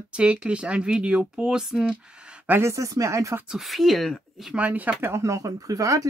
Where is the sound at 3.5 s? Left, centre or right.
Centre.